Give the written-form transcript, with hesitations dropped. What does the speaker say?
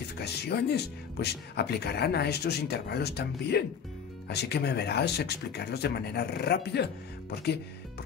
Pues aplicarán a estos intervalos también. Así que me verás explicarlos de manera rápida. ¿Por qué?